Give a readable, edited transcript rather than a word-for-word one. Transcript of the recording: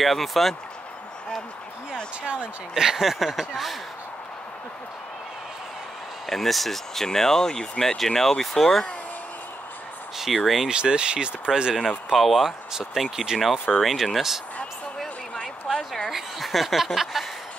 You're having fun? Yeah, challenging. Challenge. And this is Janelle. You've met Janelle before. Hi. She arranged this. She's the president of PAWA. So thank you, Janelle, for arranging this. Absolutely, my pleasure.